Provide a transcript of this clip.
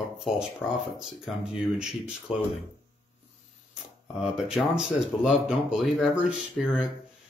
false prophets that come to you in sheep's clothing. But John says, beloved, don't believe every spirit.